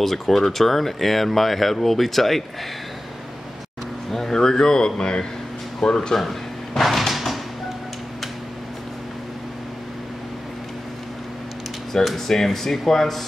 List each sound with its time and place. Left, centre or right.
0.0 s speech: centre
4.1 s speech: centre
6.1 s slam: centre
11.9 s speech: centre